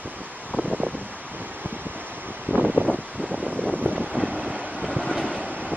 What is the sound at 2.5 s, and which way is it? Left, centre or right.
Wind, right.